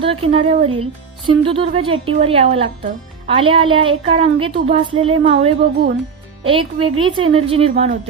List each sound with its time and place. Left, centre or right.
0.0 s speech: right